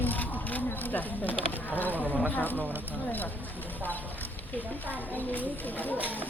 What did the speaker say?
ระวังนะครับระวังนะครับ สีน้ำตาลอันนี้สีเหลือง